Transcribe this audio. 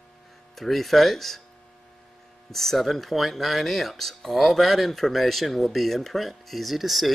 Three-phase, and 7.9 amps. All that information will be in print, easy to see.